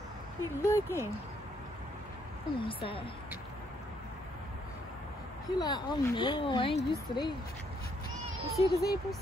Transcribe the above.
He looking. Come on, side. He like, oh no, I ain't used to this. You see the zebras?